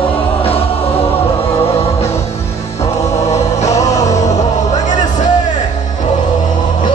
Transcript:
Oh, dai che se!